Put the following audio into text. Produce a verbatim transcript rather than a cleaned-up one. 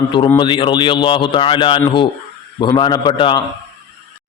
തുർമുദി റളിയല്ലാഹു തആല അൻഹു ബഹുമാനപ്പെട്ട.